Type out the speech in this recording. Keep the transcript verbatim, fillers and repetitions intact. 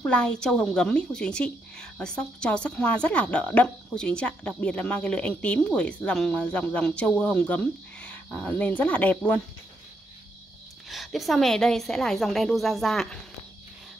Lai châu hồng gấm ấy, cô chú anh chị. Sóc cho sắc hoa rất là đậm, đậm cô chú anh chị ạ, đặc biệt là mang cái lưỡi ánh tím của dòng dòng dòng châu hồng gấm à, nên rất là đẹp luôn. Tiếp sau này đây sẽ là dòng Dendrozaza.